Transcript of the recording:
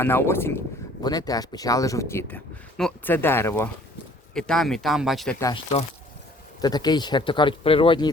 А на осінь вони теж почали жовтіти. Ну, це дерево. І там, бачите, теж то. Це такий, як то кажуть, природній.